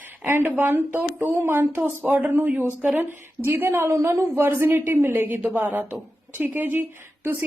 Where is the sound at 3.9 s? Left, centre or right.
Right.